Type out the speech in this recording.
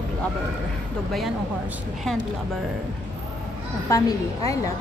Lover. Dog ba yan o horse? Hand lover. Family. I love.